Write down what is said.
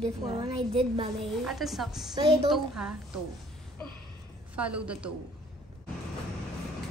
Before when I did ballet. Ate socks. But I don't- Toe ha? Toe. Follow the toe.